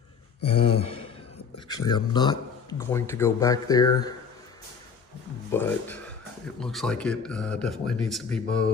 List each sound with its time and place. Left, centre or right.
0.4 s a sound: centre
1.9 s speech: centre
5.5 s speech: centre